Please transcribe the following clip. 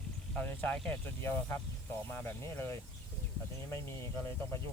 เราจะใช้แค่ตัวเดียวครับ ต่อมาแบบนี้เลยแต่ทีนี้ไม่มีก็เลยต้องประยุกต์